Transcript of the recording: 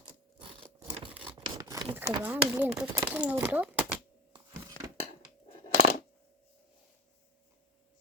Відкриваємо. Блін, тут таке неудобно.